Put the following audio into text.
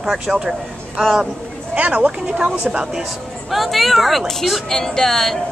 Park Shelter. Anna, what can you tell us about these? Well, they are a cute and